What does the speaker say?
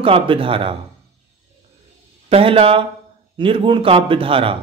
काव्यधारा। पहला, निर्गुण काव्यधारा।